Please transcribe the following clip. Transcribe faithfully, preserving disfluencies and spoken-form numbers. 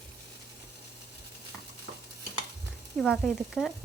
ಇವಾಗ ಇದಕ್ಕೆ.